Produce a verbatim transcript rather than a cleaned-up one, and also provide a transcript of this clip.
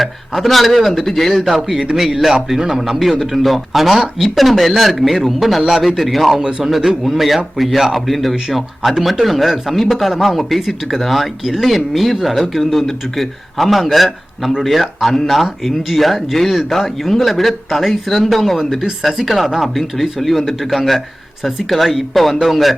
அதனாலவே வந்துட்டு ஜெயலலிதாவுக்கு எதுவுமே இல்லை அப்படின்னு நம்ம நம்பி வந்துட்டு இருந்தோம். ஆனா இப்ப நம்ம எல்லாருக்குமே ரொம்ப நல்லாவே தெரியும் அவங்க சொன்னது உண்மையா பொய்யா அப்படின்ற விஷயம். அது மட்டும் இல்லைங்க, சமீப காலமா அவங்க பேசிட்டு இருக்கிறதுனா எல்லையை மீறுற அளவுக்கு இருந்து வந்துட்டு இருக்கு. ஆமாங்க, நம்மளுடைய அண்ணா, எம்ஜிஆர், ஜெயலலிதா இவங்களை விட தலை சிறந்தவங்க வந்துட்டு சசிகலா தான் அப்படின்னு சொல்லி சொல்லி வந்துட்டு இருக்காங்க. சசிகலா இப்ப வந்தவங்க.